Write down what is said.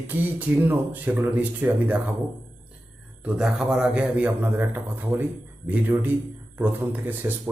কী চিহ্ন সেগুলো নিশ্চয়ই আমি দেখাবো। তো দেখাবার আগে আমি আপনাদের একটা কথা বলি, ভিডিওটি প্রথম থেকে শেষ।